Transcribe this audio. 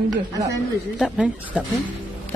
Sedap eh, sedap eh.